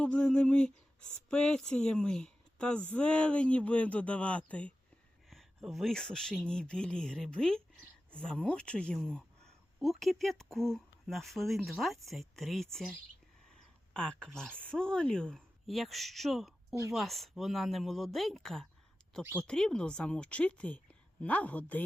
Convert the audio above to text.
Улюбленими спеціями та зелені будемо додавати. Висушені білі гриби замочуємо у кип'ятку на хвилин 20-30. А квасолю, якщо у вас вона не молоденька, то потрібно замочити на годину.